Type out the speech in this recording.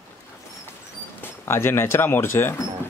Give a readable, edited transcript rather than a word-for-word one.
આ જે નેચરા મોર છે.